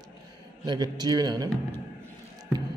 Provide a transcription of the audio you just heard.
നെഗറ്റീവിനാണ്.